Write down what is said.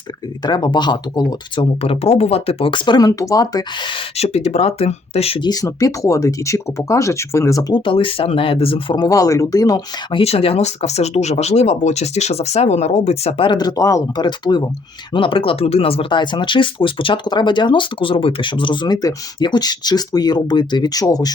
І треба багато колод в цьому перепробувати, поекспериментувати, щоб підібрати те, що дійсно підходить і чітко покаже, щоб ви не заплуталися, не дезінформували людину. Магічна діагностика все ж дуже важлива, бо частіше за все вона робиться перед ритуалом, перед впливом. Ну, наприклад, людина звертається на чистку, і спочатку треба діагностику зробити, щоб зрозуміти, яку чистку їй робити, від чого,